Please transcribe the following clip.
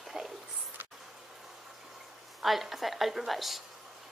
Pra eles. Olha, olha pra baixo.